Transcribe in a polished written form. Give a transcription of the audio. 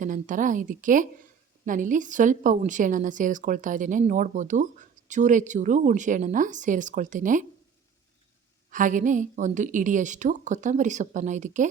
ನಂತರ ಇದಕ್ಕೆ ನಾನಿಲ್ಲಿ ಸ್ವಲ್ಪ ಹುಣಸೆಹಣ್ಣನ್ನು ಸೇರಿಸ್ಕೊಳ್ತಾ ಇದ್ದೇನೆ. ನೋಡ್ಬೋದು, ಚೂರೇ ಚೂರು ಹುಣಸೆಹಣ್ಣನ್ನು ಸೇರಿಸ್ಕೊಳ್ತೇನೆ. ಹಾಗೆಯೇ ಒಂದು ಇಡಿಯಷ್ಟು ಕೊತ್ತಂಬರಿ ಸೊಪ್ಪನ್ನು ಇದಕ್ಕೆ.